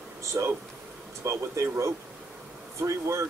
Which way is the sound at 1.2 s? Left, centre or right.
Right.